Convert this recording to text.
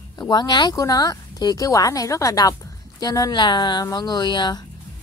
Quả ngái của nó thì cái quả này rất là độc, cho nên là mọi người.